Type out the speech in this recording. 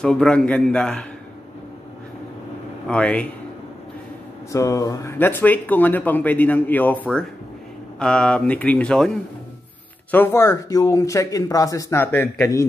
Sobrang ganda. Okay. So, let's wait kung ano pang pwede nang i-offer ni Crimson. So far, yung check-in process natin kanina.